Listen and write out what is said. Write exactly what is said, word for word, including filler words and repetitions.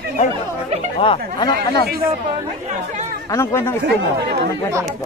Ay, oh, ano, ano? Anong kwentong Isko mo? Anong kwentong Isko?